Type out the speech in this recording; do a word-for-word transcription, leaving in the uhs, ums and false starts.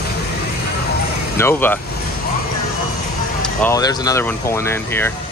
Nova. Oh, there's another one pulling in here.